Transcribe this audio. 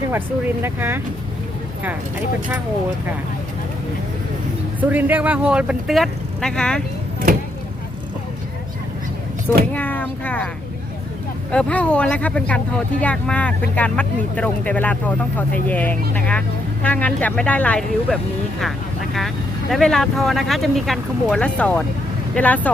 จังหวัดสุรินทร์นะคะ ค่ะ อันนี้เป็นผ้าโฮลค่ะ สุรินทร์เรียกว่าโฮลบันเตือดนะคะ สวยงามค่ะ ผ้าโฮลนะคะเป็นการทอที่ยากมาก เป็นการมัดหมี่ตรง แต่เวลาทอต้องทอทะแยงนะคะ ถ้างั้นจะไม่ได้ลายริ้วแบบนี้ค่ะนะคะ และเวลาทอนะคะจะมีการขมวดและสอด เวลาสอด